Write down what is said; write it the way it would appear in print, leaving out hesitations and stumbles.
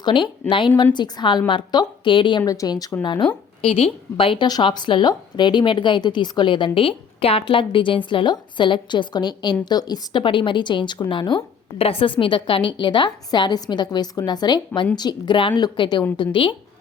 కొని 916 హాల్ మార్క్తో కేడిఎంలో చేయించుకున్నాను. ఇది బయట షాప్స్లలో రెడీమేడ్గా అయితే తీసుకోలేదండి. క్యాట్లాగ్ డిజైన్స్లలో సెలెక్ట్ చేసుకొని ఎంతో ఇష్టపడి మరీ చేయించుకున్నాను. డ్రెస్సెస్ మీద కానీ లేదా శారీస్ మీద వేసుకున్నా సరే మంచి గ్రాండ్ లుక్ అయితే ఉంటుంది.